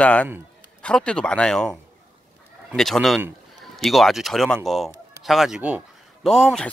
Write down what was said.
싼 화롯대도 많아요. 근데 저는 이거 아주 저렴한 거 사가지고 너무 잘.